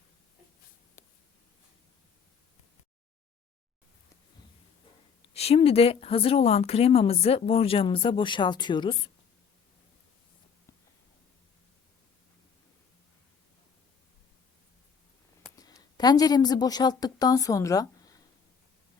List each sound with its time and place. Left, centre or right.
5.3 s speech: left
15.5 s a woman's voice: centre